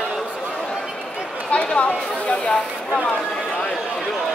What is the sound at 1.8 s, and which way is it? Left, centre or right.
Speech, left.